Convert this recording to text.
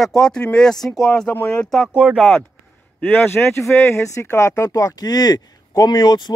É 4:30, 5 horas da manhã ele tá acordado. E a gente vem reciclar tanto aqui como em outros